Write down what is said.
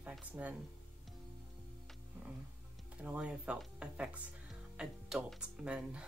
Affects men. Mm-mm. It only affects adult men.